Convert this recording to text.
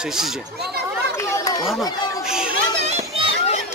Sessizce. Var mı?